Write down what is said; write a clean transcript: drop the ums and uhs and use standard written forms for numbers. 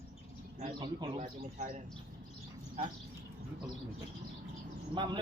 ของลุง จะไม่ใช้นั่น ฮะ ของลุง มั่ม.